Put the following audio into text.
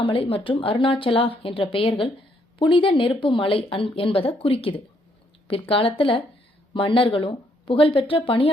மற்றும் அருணாச்சலா என்ற பெயர்கள் புனித நெருப்பு மலை என்பதை குறிக்குது. பிற்காலத்தில் மன்னர்களும் புகழ்பெற்ற.